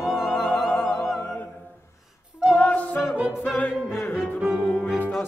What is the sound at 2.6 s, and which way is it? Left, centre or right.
Yodeling, left.